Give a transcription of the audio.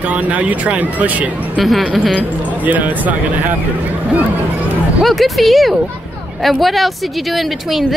On. Now you try and push it. You know, it's not gonna happen. Well, good for you. And what else did you do in between